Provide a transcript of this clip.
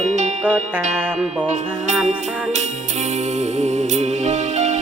ก็ตามบ่งามสร้างที